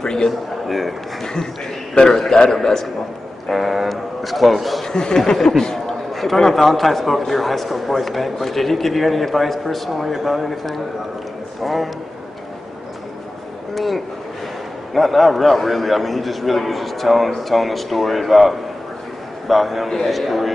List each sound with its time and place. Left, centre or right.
0.0 s a man's voice: left
0.7 s a man's voice: centre
2.5 s speech: centre
3.4 s a man's voice: centre
4.8 s speech: left
6.1 s a man's voice: centre
13.7 s a man's voice: centre